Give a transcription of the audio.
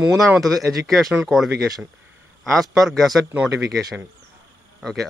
മൂന്നാമത്തത് educational qualification as per gazette notification. Okay.